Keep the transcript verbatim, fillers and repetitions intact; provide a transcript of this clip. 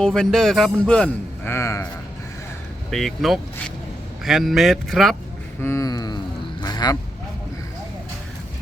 Fender ครับเพื่อนๆอ่า ปีกนก handmade ครับ อืม นะครับ